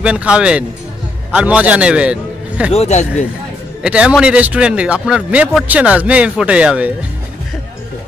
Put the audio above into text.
খাবেন আর মজা নেবেন। রোজ আসবেন। এটা এমনই রেস্টুরেন্ট, আপনার মেয়ে পড়ছে না, মেয়ে ফুটে যাবে।